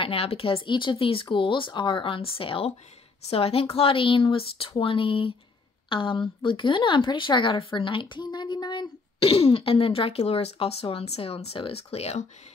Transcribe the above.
Right now because each of these ghouls are on sale. So I think Clawdeen was 20. Lagoona, I'm pretty sure I got her for $19.99. And then Draculaura is also on sale, and so is Cleo.